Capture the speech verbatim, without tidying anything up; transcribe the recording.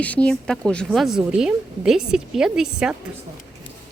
Також в глазурі десять п'ятдесят.